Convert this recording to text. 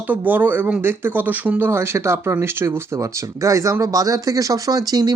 কত বড় এবং দেখতে কত সুন্দর হয় সেটা আপনারা নিশ্চয়ই বুঝতে পারছেন। গাইজ, আমরা বাজার থেকে সবসময় চিংড়ি